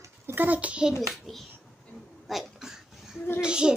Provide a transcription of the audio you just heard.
I got a kid with me. Like, a kid.